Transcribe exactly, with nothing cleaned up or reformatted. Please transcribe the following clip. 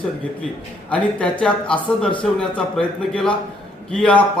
घेतली आणि त्याच्यात असं दर्शवण्याचा प्रयत्न केला की या.